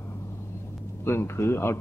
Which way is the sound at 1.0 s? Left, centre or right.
Left.